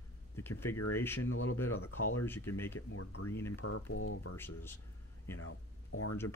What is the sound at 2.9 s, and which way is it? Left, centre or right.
Speech, left.